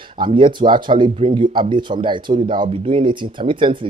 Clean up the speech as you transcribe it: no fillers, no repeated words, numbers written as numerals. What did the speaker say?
I'm here to actually bring you updates from there. I told you that I'll be doing it intermittently.